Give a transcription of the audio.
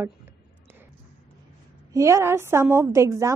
Here are some of the examples.